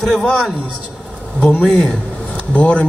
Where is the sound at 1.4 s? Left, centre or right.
Left.